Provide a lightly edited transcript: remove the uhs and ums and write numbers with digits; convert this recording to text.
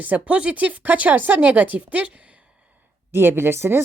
Pozitif, kaçarsa negatiftir diyebilirsiniz.